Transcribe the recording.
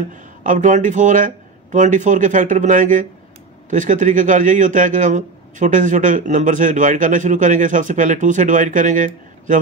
अब 24 है, 24 के फैक्टर बनाएंगे तो इसका तरीक़ाकार यही होता है कि हम छोटे से छोटे नंबर से डिवाइड करना शुरू करेंगे। सबसे पहले 2 से डिवाइड करेंगे। जब